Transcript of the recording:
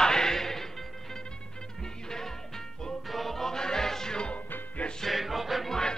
Pide con todo derecho que se nos demuestre.